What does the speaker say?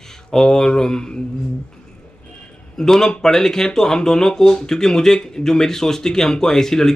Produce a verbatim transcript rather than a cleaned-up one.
और दोनों पढ़े लिखे हैं, तो हम दोनों को, क्योंकि मुझे जो मेरी सोच थी कि हमको ऐसी लड़की।